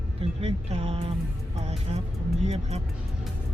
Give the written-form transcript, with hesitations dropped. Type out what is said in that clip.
ดึงเร่งตามไปครับผมเยี่ยมครับ